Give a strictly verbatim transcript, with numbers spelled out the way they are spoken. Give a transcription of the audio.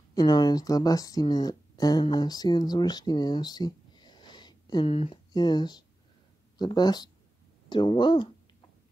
You know, it's the best team in the N F C, it's the worst team in the N F C, and it is the best duo.